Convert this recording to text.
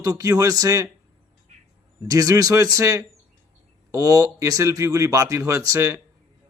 কি হয়েছে? ডিসমিস হয়েছে ও এসএলপিগুলি বাতিল হয়েছে।